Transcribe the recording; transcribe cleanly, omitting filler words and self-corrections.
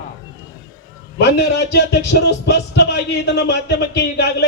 ಮಾನ್ಯ ರಾಜ್ಯಾಧ್ಯಕ್ಷರು ಸ್ಪಷ್ಟವಾಗಿ ಇದನ್ನ ಮಾಧ್ಯಮಕ್ಕೆ ಈಗಾಗಲೇ.